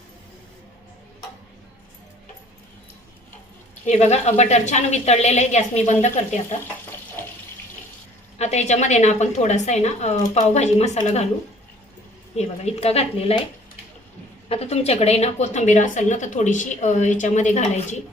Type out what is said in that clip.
हे बघा, बटर छान वितळलेलं आहे. गॅस मी बंद करते आता. आता याच्यामध्ये ना आपण थोडासा आहे ना पावभाजी मसाला घालू. हे बघा, इतका घातलेला आहे. आता तुमच्याकडे ना कोथिंबीर असेल ना तर थोडीशी याच्यामध्ये घालायची.